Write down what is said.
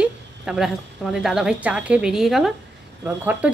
তারপরে তোমাদের দাদাভাই চা খেয়ে বেরিয়ে গেল। এবার ঘর তো।